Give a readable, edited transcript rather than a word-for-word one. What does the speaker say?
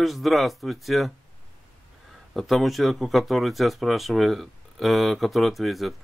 Здравствуйте. Тому человеку, который тебя спрашивает, который ответит.